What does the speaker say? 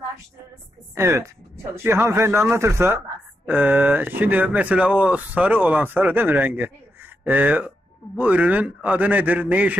Evet. Bir hanımefendi anlatırsa, şimdi mesela o sarı olan sarı değil mi rengi? Bu ürünün adı nedir? Ne işe